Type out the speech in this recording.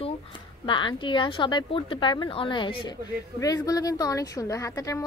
বা আন্টিরা সবাই পরতে পারবেন অনায়াসে। ড্রেসগুলো কিন্তু অনেক সুন্দর। হাতাটার।